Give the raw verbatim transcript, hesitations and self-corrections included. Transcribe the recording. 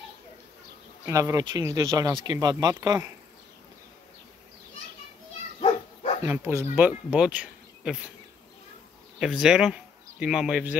La vreo cinci deja le-am schimbat matca. Le-am pus boci F, F zero, din mamă F zero.